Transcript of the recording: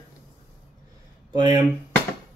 Blam.